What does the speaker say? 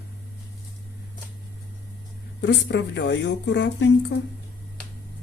Розправляю акуратненько.